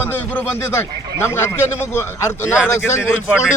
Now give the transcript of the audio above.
ಬಂದು ಇಬ್ರು ಬಂದಿದ್ದಾಗ ನಮ್ಗೆ ಅದಕ್ಕೆ ನಿಮಗೆ ಅರ್ಥ ನಾವು.